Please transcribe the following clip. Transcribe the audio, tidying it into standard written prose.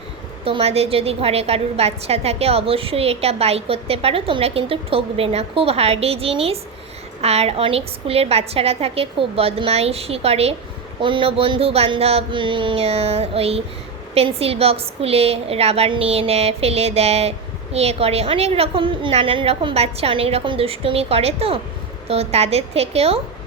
তোমাদের যদি ঘরে কারুর বাচ্চা থাকে অবশ্যই এটা বাই করতে পারো, তোমরা কিন্তু ঠকবে না, খুব হার্ডি জিনিস। আর অনেক স্কুলের বাচ্চারা থাকে খুব বদমাইশি করে, অন্য বন্ধু বান্ধব ওই পেন্সিল বক্স খুলে রাবার নিয়ে নেয়, ফেলে দেয়, ইয়ে করে, অনেক রকম নানান রকম বাচ্চা অনেক রকম দুষ্টুমি করে। তো তাদের থেকেও।